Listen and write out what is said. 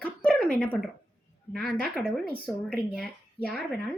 அப்புறம் நம்ம என்ன பண்ணுறோம்? நான் தான் கடவுள் நீ சொல்கிறீங்க, யார் வேணாலும்.